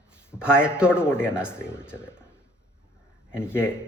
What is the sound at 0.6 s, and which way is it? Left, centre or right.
Speech, centre.